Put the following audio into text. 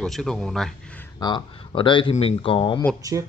Của chiếc đồng hồ này. Đó, ở đây thì mình có một chiếc.